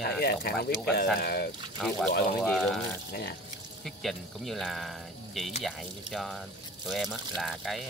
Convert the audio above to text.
Tụng bài chú vãng sanh. Nó và cô thuyết trình cũng như là chỉ dạy cho tụi em á, là cái.